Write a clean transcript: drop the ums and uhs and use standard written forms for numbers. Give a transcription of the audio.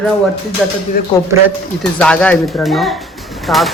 वरतीच जातात तिथे कोपऱ्यात इथे जागा आहे मित्रांनो. तर.